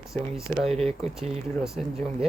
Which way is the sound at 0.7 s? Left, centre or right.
Right.